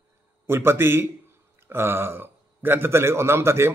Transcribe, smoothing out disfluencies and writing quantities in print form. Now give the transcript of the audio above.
ഉൽപ്പത്തി ഗ്രന്ഥത്തിൽ 1-ാമത്തെ അധ്യായം.